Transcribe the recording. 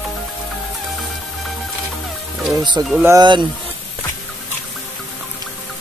Ayaw sag ulan.